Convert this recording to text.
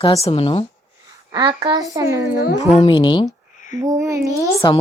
ఆకాశమును, ఆకాశమును, భూమిని, భూమిని.